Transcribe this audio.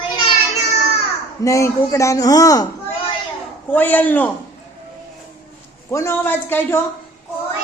નહીં, કુકડાનો. હા, કોયલનો. કોનો અવાજ કાઢ્યો?